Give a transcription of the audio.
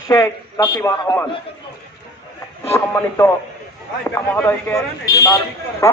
শেখ নাসিমা রহমান। সম্মানিত মহোদয়কে তার।